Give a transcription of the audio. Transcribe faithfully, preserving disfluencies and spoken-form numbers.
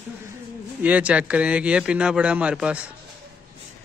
ये चेक करें, एक ये पिन्ना पड़ा है हमारे पास।